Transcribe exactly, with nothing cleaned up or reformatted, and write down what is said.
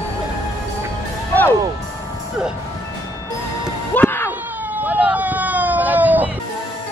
Oh. Wow. Voilà.